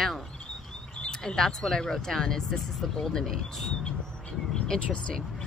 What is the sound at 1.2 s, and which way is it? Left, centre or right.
Speech, centre.